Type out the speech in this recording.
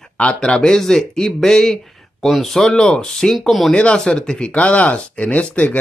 a través de eBay con solo 5 monedas certificadas en este